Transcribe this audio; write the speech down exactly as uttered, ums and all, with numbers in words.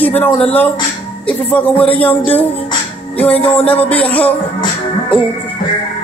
Keep it on the low. If you're fucking with a young dude, you ain't gonna never be a hoe. Ooh.